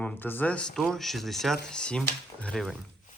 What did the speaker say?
МТЗ 167 гривень.